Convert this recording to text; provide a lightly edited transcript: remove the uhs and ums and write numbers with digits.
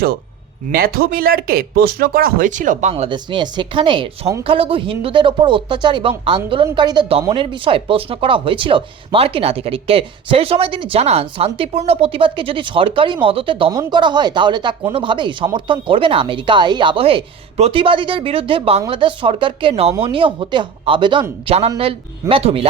Matthew মিলারকে প্রশ্ন করা হয়েছিল বাংলাদেশ নিয়ে। সেখানে সংখ্যালঘু হিন্দুদের ওপর অত্যাচার এবং আন্দোলনকারীদের দমনের বিষয়ে প্রশ্ন করা হয়েছিল মার্কিন আধিকারিককে। সেই সময় তিনি জানান, শান্তিপূর্ণ প্রতিবাদকে যদি সরকারি মদতে দমন করা হয় তাহলে তা কোনোভাবেই সমর্থন করবে না আমেরিকা। এই আবহে প্রতিবাদীদের বিরুদ্ধে বাংলাদেশ সরকারকে নমনীয় হতে আবেদন জানান ম্যাথু মিলার।